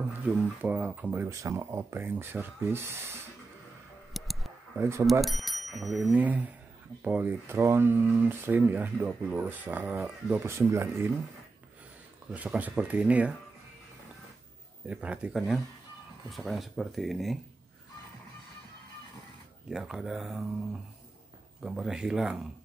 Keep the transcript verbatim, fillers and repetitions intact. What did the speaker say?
Jumpa kembali bersama Openg Service. Baik sobat, kali ini Polytron Stream ya, dua puluh sembilan in. Kerusakan seperti ini ya. Jadi perhatikan ya, kerusakannya seperti ini. Ya, kadang gambarnya hilang.